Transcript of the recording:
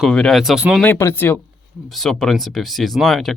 Ковиряється основний приціл. Все, в принципі, всі знають, як.